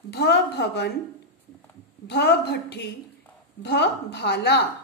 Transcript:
भ भवन, भ भट्ठी, भ भाला।